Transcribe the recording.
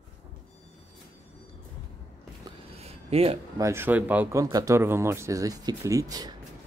И большой балкон, который вы можете застеклить.